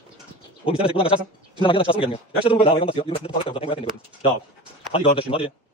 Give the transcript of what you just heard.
Oğlum istemesek buradan kaçarsın. Şimdi makine kaçasın gelmiyor. Yaşadım böyle hayvan basıyor. Ya. Hadi kardeşim hadi.